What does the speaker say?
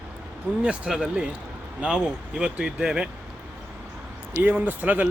ಪುಣ್ಯ ಸ್ಥಳದಲ್ಲಿ ನಾವು ಇವತ್ತು ಇದ್ದೇವೆ. ಈ ಒಂದು ಸ್ಥಳದಲ್ಲಿ.